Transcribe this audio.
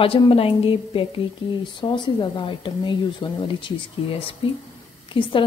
आज हम बनाएंगे बेकरी की 100 से ज़्यादा आइटम में यूज़ होने वाली चीज़ की रेसिपी। किस तरह।